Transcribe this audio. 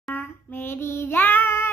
मेरी जान।